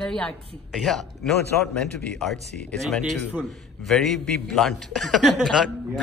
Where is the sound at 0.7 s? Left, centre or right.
Centre.